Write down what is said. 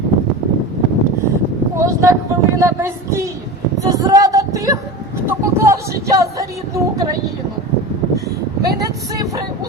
Кожна хвилина бездії – це зрада тих, хто поклав життя за рідну Україну. Ми не цифри у